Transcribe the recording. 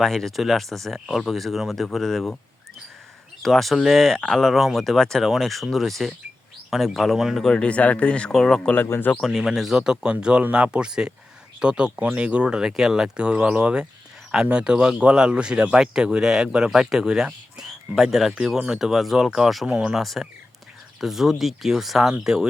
বাহিরে চলে আসতেছে, অল্প কিছুক্ষণের মধ্যে পড়ে দেবো। তো আসলে আল্লাহর রহমতে বাচ্চারা অনেক সুন্দর হয়েছে, অনেক ভালো মানের করে দিয়েছে। আরেকটা জিনিস লক্ষ্য রাখবেন, যখনই মানে যতক্ষণ জল না পড়ছে ততক্ষণ এই গরুটারে খেয়াল রাখতে হবে ভালোভাবে, আর নয়তো বা গলার লসিটা বাইটটা কইরা একবারে বাইটটা কইরা বাইদা রাখতে হইব, নয়তো বা জল খাওয়ার সম্ভাবনা আছে। তো যদি কেউ চান ওই।